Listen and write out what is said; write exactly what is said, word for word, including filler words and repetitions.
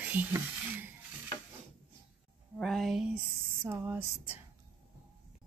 Rice, sauce.